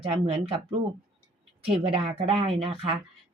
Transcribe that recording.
จะเหมือนกับรูป เทวดาก็ได้นะคะ